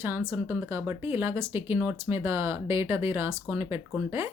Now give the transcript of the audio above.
Chance ఉంటుంది కాబట్టి ఇలాగ స్టిక్కీ నోట్స్ మీద డేట్ అది రాసుకొని పెట్టుకుంటే.